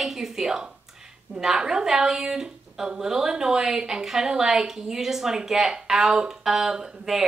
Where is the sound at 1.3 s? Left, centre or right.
Centre.